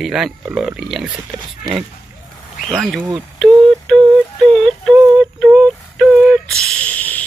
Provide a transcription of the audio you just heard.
Lori yang seterusnya. Lanjut. Tut tut tut tut tut tut.